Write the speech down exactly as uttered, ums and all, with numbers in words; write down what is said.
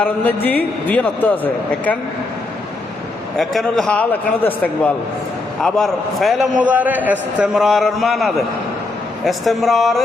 মধ্যে দুই অর্থ আছে, একখান একখান হল হাল, একখান হল ইস্তেকবাল। আবার ফেল মুদারে ইস্তেমরারের মানা দে, ইস্তেমরার।